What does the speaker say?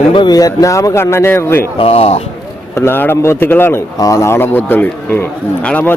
മുമ്പ് വിയറ്റ്നാം കണ്ണനായിരുന്നു. നാടൻ പോത്തുകളാണ്. ആ, നാടൻ പോത്തുകള്. നാടൻ.